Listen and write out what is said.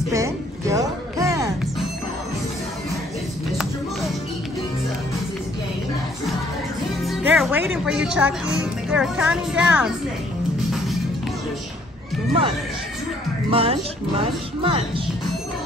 Spin your pants. They're waiting for you, Chucky. They're counting down. Munch, munch, munch, munch.